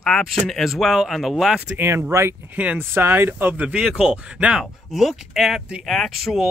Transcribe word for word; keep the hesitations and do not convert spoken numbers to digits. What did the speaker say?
Option as well on the left and right hand side of the vehicle. Now, look at the actual